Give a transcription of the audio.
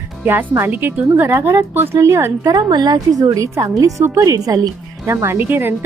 याच मालिकेतून घराघरात पोचलेली अंतरा मल्हारची जोडी चांगली सुपरहिट झाली. या मालिकेनंतर.